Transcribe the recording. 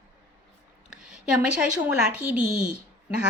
ยังไม่ใช่ช่วงเวลาที่ดีนะคะ